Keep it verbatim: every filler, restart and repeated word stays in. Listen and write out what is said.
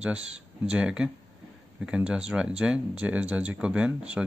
Just J, okay? We can just write J. J is the Jacobian, so.